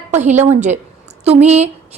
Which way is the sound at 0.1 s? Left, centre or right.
Right.